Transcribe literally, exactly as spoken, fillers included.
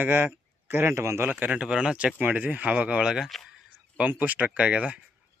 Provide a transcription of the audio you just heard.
ಆಗ current ಬಂದವಲ್ಲ, current ಬರೋಣ check ಮಾಡಿದ್ವಿ. ಆವಾಗ ಒಳಗೆ ಪಂಪು ಸ್ಟ್ರಕ್ ಆಗ್ಯದ.